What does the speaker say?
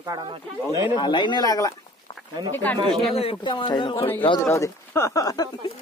नाही लागला. राहू दे, राहू दे.